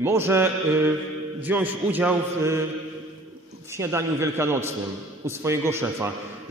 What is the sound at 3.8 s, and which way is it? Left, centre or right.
A man's voice, centre.